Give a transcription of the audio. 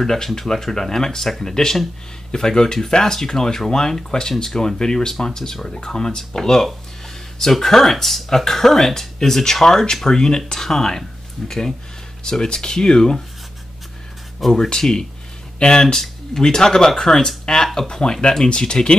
Introduction to Electrodynamics, second edition. If I go too fast, you can always rewind. Questions go in video responses or the comments below. So currents. A current is a charge per unit time. Okay, so it's Q over T. And we talk about currents at a point. That means you take any